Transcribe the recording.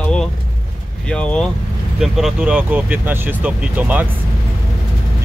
Wiało, temperatura około 15 stopni to maks.